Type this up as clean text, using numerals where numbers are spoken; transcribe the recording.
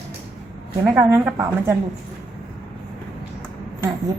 เดี๋ยวไม่งั้นกระเป๋ามันจะหลุด อ่ะเย็บ